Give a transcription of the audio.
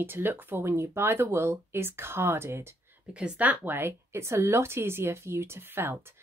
To look for when you buy the wool is carded, because that way it's a lot easier for you to felt.